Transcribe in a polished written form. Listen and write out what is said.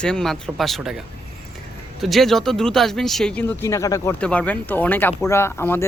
Same মাত্র 500 টাকা। তো যে যত দ্রুত আসবেন সেই কিন্তু কেনাকাটা করতে পারবেন। তো অনেক আপুরা আমাদের।